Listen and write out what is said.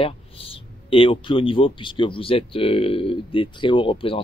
Et au plus haut niveau, puisque vous êtes des très hauts représentants.